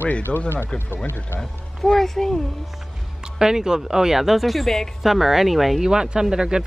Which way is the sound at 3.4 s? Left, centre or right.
Right.